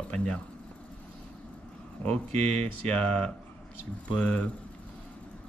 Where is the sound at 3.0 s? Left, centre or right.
Left.